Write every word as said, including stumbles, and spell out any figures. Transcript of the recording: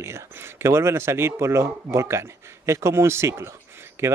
Que vuelven a salir por los volcanes. Es como un ciclo. Que va.